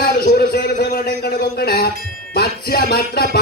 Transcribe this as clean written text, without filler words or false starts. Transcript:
Shurasena Shravana Konkan Matsya మత్ర.